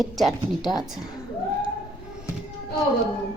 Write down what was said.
চাটনিটা আছে। ও বাবু।